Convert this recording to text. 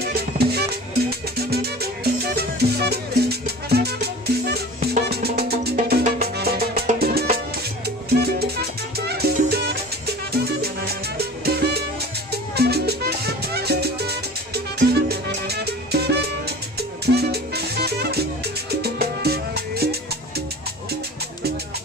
(no speech)